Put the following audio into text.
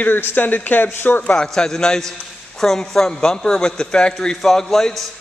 Extended cab Shortbox has a nice chrome front bumper with the factory fog lights.